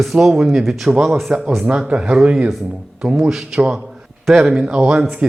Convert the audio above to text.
Висловлюванні відчувалася ознака героїзму, тому що термін афганський